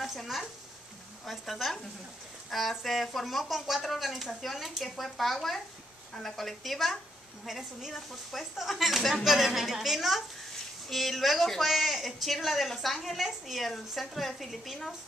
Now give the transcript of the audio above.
Nacional o estatal. Se formó con cuatro organizaciones, que fue Power, a la colectiva, Mujeres Unidas, por supuesto, el Centro de Filipinos, y luego fue Chirla de Los Ángeles y el Centro de Filipinos.